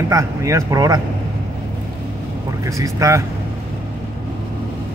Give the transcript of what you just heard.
Millas por hora, porque sí está.